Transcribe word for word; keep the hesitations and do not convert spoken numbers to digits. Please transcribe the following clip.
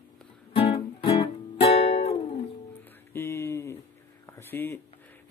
Y así.